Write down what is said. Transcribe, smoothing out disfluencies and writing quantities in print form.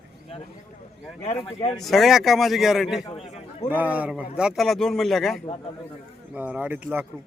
सगळ्या कामाची गॅरंटी. बरं बरं दाताला दोन म्हणल्या का? बरं, 2.5 लाख.